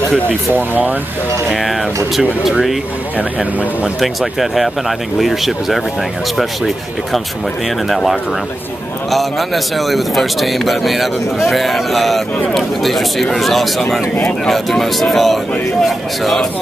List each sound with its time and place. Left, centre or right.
0.5 s speech: right
1.5 s a man's voice: centre
4.0 s a man's voice: centre